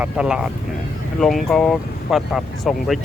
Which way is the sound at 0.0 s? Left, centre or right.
Centre.